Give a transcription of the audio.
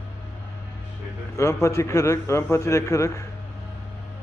Ön pati kırık, ön pati de kırık.